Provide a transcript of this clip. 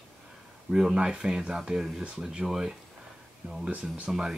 Real knife fans out there to just enjoy, you know, listen to somebody.